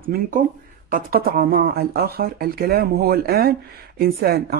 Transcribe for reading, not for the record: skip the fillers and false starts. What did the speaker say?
منكم قد قطع مع الآخر الكلام، وهو الآن إنسان.